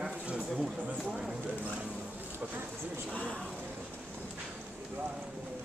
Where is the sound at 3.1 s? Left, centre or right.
Left.